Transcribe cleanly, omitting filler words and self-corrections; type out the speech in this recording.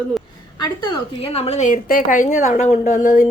അടുത്ത നോക്കിയാൽ നമ്മൾ നേരത്തെ കഴിഞ്ഞ തവണ കൊണ്ടുവന്നതിന്റെ.